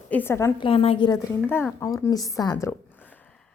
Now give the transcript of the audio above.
ಇದು sudden plan ಆಗಿರೋದ್ರಿಂದ ಅವ್ರು ಮಿಸ್ ಆದರು.